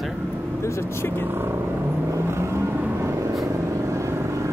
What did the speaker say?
There's a chicken.